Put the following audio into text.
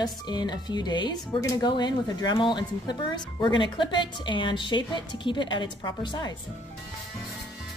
Just in a few days. We're going to go in with a Dremel and some clippers. We're going to clip it and shape it to keep it at its proper size.